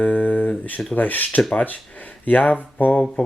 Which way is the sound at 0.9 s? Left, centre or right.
Left.